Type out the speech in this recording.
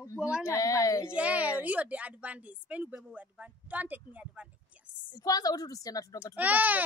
Kuwa wana advantage. Yeah, hiyo the advantage. Sipendi kubeba advantage. Don't take me advantage. Yes. Kwanza utu tusichana tudogo tudogo.